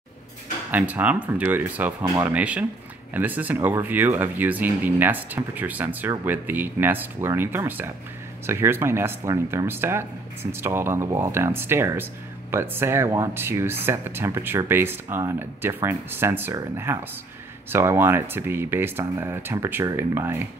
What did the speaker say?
I'm Tom from Do-It-Yourself Home Automation, and this is an overview of using the Nest temperature sensor with the Nest Learning Thermostat. So here's my Nest Learning Thermostat. It's installed on the wall downstairs, but say I want to set the temperature based on a different sensor in the house. So I want it to be based on the temperature in my